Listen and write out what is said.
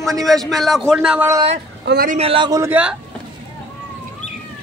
मनिवेश मेला खोलने वाला है, हमारी मेला खुल गया।